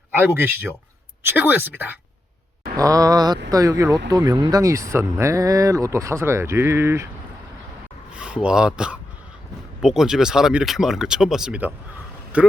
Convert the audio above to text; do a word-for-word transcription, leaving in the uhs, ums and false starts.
알고 계시죠? 최고였습니다. 아따, 여기 로또 명당이 있었네. 로또 사서 가야지. 와따, 복권집에 사람 이렇게 많은 거 처음 봤습니다. 들어.